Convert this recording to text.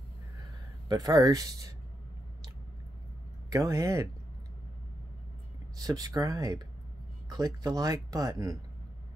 But first, go ahead, subscribe, click the like button.